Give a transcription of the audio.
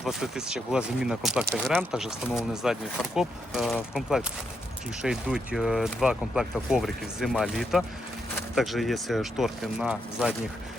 20 тисячах була заміна комплекту ГРМ, також встановлений задній фаркоп. В комплекті ще йдуть два комплекти ковриків зима-літо. Також є шторки на задніх.